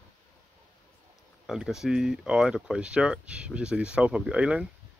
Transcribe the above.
And you can see all the Christchurch, which is to the south of the island.